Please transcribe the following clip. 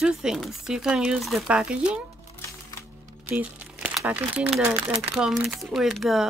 Two things. You can use the packaging, this packaging that comes with the